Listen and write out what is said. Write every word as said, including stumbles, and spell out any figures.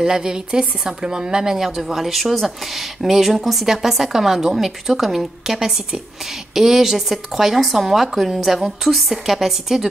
La vérité, c'est simplement ma manière de voir les choses, mais je ne considère pas ça comme un don, mais plutôt comme une capacité. Et j'ai cette croyance en moi que nous avons tous cette capacité de